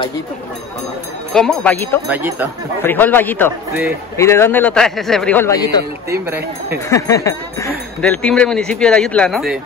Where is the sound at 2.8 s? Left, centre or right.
Centre.